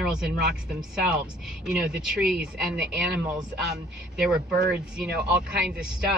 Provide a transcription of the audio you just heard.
And rocks themselves, you know, the trees and the animals, there were birds, you know, all kinds of stuff.